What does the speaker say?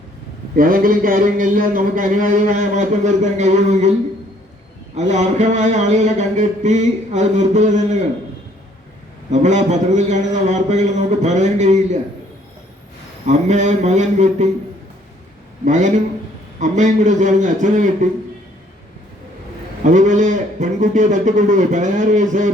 ഏതെങ്കിലും കാര്യങ്ങളിൽ നമുക്ക് അനിവാര്യമായ മാറ്റം വരുത്താൻ കഴിയുമെങ്കിൽ അത് അർഹമായ ആളുകളെ കണ്ടെത്തി അത് നിർത്തുക തന്നെ വേണം. നമ്മൾ ആ പത്രത്തിൽ കാണുന്ന വാർത്തകൾ നമുക്ക് പറയാൻ കഴിയില്ല. അമ്മയെ മകൻ വെട്ടി, മകനും അമ്മയും കൂടെ ചേർന്ന് അച്ഛനെ വെട്ടി, അതുപോലെ പെൺകുട്ടിയെ തട്ടിക്കൊണ്ടുപോയി, 16 വയസ്സായ.